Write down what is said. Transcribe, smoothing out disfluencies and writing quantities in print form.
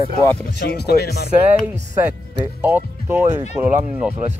4, 5, 6, 7, 8 e quello là no, sono adesso.